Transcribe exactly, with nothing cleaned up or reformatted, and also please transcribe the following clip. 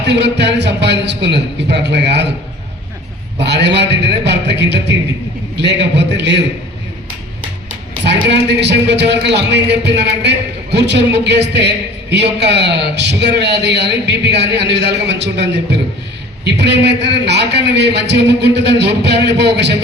పాతివ్రత్యాన్ని సంపాదించుకున్నది. ఇప్పుడు అట్లా కాదు, భార్య మాట వింటేనే భర్తకి ఇంట తిండి, లేకపోతే లేదు. సంక్రాంతి విషయంకి వచ్చే వరకు అమ్మ ఏం చెప్పిందనంటే, కూర్చొని ముగ్గేస్తే ఈ యొక్క షుగర్ వ్యాధి కానీ బీపీ కానీ అన్ని విధాలుగా మంచిగా ఉంటుందని చెప్పారు. ఇప్పుడు ఏమైతే నాకన్నా మంచిగా ముగ్గుంటే దాన్ని చూపారని ఒక.